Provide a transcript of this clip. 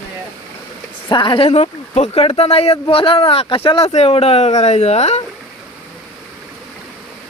साल्यानो, पकडता नाही येत, बोला ना. कशाला असं एवढं करायचं, हा?